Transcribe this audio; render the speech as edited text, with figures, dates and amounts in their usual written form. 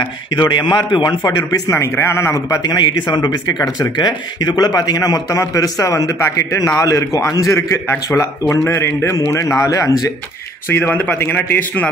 இதோட MRP 140 rupees நினைக்கிறேன். ஆனால் நமக்கு பார்த்தீங்கன்னா 87 ருபீஸ்க்கு கிடச்சிருக்கு. இதுக்குள்ளே பார்த்தீங்கன்னா மொத்தமாக பெருசாக வந்து பேக்கெட்டு 4 இருக்கும், 5 இருக்குது ஆக்சுவலாக. 1 2 3 4 5. ஸோ இது வந்து பார்த்தீங்கன்னா டேஸ்ட்டும்.